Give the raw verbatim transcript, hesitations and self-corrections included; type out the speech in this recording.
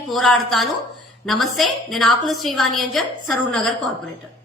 పోరాడతాను. నమస్తే, నేను ఆకుల శ్రీవాణి అంజన్, సరూర్ నగర్ కార్పొరేటర్.